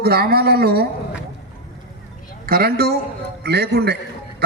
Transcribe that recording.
గ్రామాలలో కరెంటు లేకుండే.